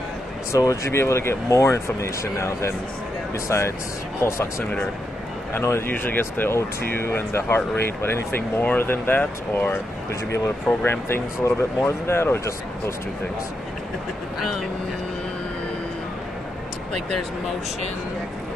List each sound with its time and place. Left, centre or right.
0.5 s speech: left
5.9 s speech: left